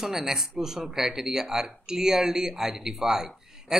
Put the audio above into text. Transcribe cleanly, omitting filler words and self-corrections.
And exclusion criteria are clearly identified.